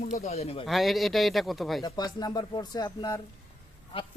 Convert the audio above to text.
মূল্য দেওয়া যায়নি ভাই। হ্যাঁ, এটা কত ভাই? এটা 5 নাম্বার পড়ছে আপনার।